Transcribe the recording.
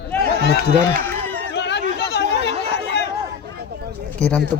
અને કિરણ તો.